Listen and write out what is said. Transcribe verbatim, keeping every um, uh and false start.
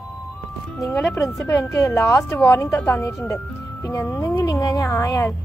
നിങ്ങളുടെ പ്രിൻസിപ്പൽ എനിക്ക് last warning തന്നിട്ടുണ്ട്. പിന്നെ എന്തെങ്കിലും ഇങ്ങനെ ആയാൽ.